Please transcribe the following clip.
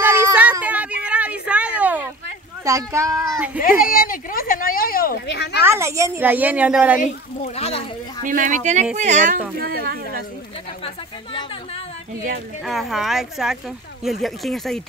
No avisaste, Javi, hubieras avisado. Saca. Es Jenny, cruce, no hay hoyo. Ah, la Jenny. La Jenny, ¿dónde va la Jenny? Mi mami tiene cuidado. No se va. Lo que pasa es que no anda nada. El diablo. Ajá, exacto. ¿Y el diablo? ¿Quién está ahí?